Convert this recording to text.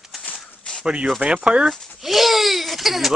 What are you, a vampire? You